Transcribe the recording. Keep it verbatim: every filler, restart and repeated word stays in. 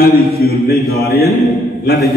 Ciöl rɛy dhɔaariɛn latdɛ